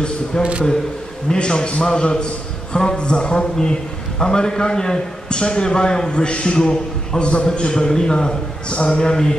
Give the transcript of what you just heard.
45, miesiąc marzec, front zachodni. Amerykanie przegrywają w wyścigu o zdobycie Berlina z armiami.